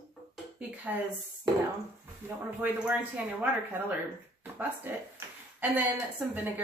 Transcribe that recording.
because, you know, you don't want to void the warranty on your water kettle or bust it. And then some vinegar.